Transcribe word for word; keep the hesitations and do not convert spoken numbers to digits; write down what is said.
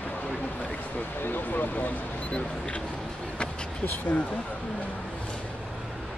Glaube ich, noch eine extra Tour, die dann geführt. Das vind ik, hè?